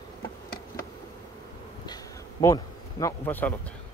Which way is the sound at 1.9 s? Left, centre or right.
Centre.